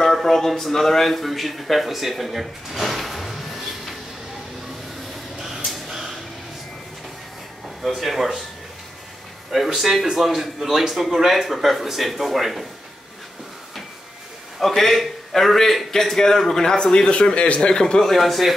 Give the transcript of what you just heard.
Power problems on the other end, but we should be perfectly safe in here. No, it's getting worse. Right, we're safe as long as the lights don't go red, we're perfectly safe, don't worry. Okay, everybody get together, we're going to have to leave this room, it is now completely unsafe.